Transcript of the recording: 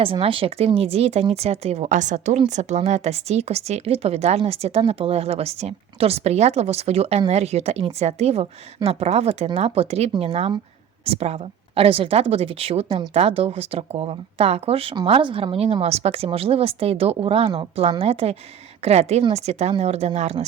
За наші активні дії та ініціативу, а Сатурн – це планета стійкості, відповідальності та наполегливості. Тож сприятливо свою енергію та ініціативу направити на потрібні нам справи. Результат буде відчутним та довгостроковим. Також Марс в гармонійному аспекті можливостей до Урану, планети креативності та неординарності.